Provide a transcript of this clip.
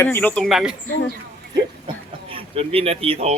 อีโนตุงนัง จนวินาทีทอง